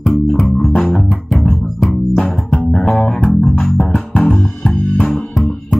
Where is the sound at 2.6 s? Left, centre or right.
Centre.